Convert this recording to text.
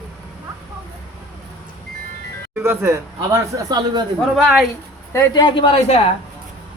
ঠিক আছে। আবার চালু করে দিবি। বড় ভাই, এটা কি বাড়াইছে?